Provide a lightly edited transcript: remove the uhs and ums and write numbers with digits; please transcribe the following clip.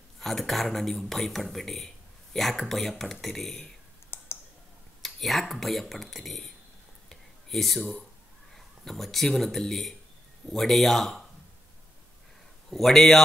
ಆದ ಕಾರಣ ನೀವು ಭಯಪಡಬೇಡಿ. ಯಾಕೆ ಭಯ ಪಡ್ತೀರಿ? ಯಾಕೆ ಭಯ ಪಡ್ತೀರಿ? ಯೇಸು ನಮ್ಮ ಜೀವನದಲ್ಲಿ ಒಡೆಯ, ಒಡೆಯ.